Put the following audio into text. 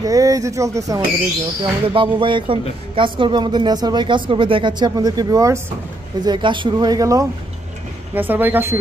এই যে চলতেছে আমাদের, এই যে ওকে আমাদের বাবু ভাই এখন কাজ করবে, আমাদের নেসার ভাই কাজ করবে, দেখাচ্ছি আপনাদেরকে ভিউয়ার্স। এই যে কাজ শুরু হয়ে গেল, নেসার ভাই কাজ শুরু।